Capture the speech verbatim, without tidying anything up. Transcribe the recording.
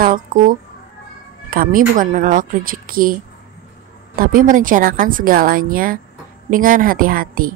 Kami bukan menolak rezeki, tapi merencanakan segalanya dengan hati-hati.